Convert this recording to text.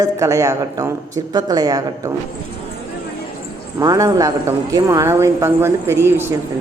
கலையாகட்டும், சிற்பக்கலையாகட்டும், மாணவர்களாகட்டும், முக்கியமாக மாணவர்களின் பங்கு வந்து பெரிய விஷயம்.